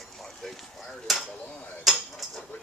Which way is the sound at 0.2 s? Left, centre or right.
Centre.